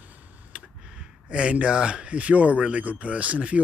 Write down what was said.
And if you're a really good person, if you